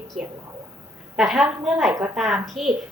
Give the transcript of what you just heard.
เกียรติเรา แต่ถ้าเมื่อไหร่ก็ตามที่